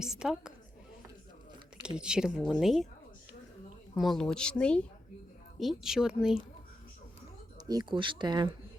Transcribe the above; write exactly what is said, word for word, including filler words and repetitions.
Ось так. Такий червоний, молочний і чорний. І коштує.